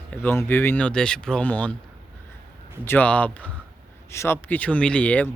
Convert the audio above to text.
এবং বিভিন্ন দেশ ভ্রমণ, জব সব কিছু মিলিয়ে।